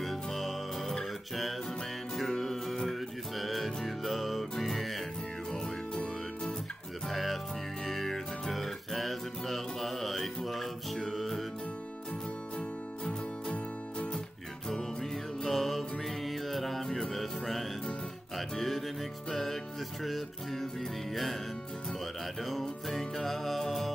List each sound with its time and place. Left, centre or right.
0.0 s music: centre
2.1 s music: centre
12.5 s music: left
14.7 s music: centre
22.4 s music: centre